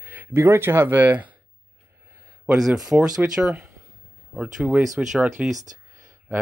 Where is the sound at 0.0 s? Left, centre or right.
Right.